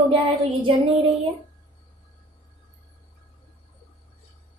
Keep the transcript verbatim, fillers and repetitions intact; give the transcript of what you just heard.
हो गया है तो ये जल नहीं रही है।